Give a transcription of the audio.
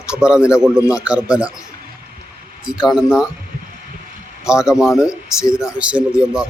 മഖ്ബറ നിലകൊള്ളുന്ന കർബല. ഈ കാണുന്ന ഭാഗമാണ് സയ്യിദ്ന ഹുസൈൻ റളിയല്ലാഹു.